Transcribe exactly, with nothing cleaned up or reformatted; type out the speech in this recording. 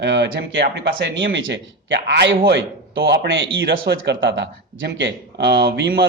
જેમ કે આપણી પાસે નિયમ છે કે આઈ હોય તો આપણે ઈ રસ્વ જ કરતા હતા. જેમ કે વિમલ.